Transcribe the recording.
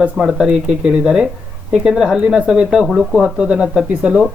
ಮಾಡ್ತಾರೆ ಏಕೆ ಕೇಳಿದ್ದಾರೆ. ಏಕೆಂದರೆ ಹಲ್ಲಿನ ಸವೆತ, ಹುಳುಕು ಹತ್ತೋದನ್ನು ತಪ್ಪಿಸಲು.